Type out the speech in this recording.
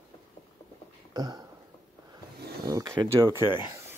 Okay.